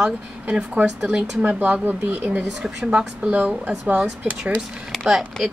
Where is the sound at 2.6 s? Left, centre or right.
Centre.